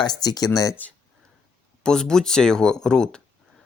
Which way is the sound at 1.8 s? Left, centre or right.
Centre.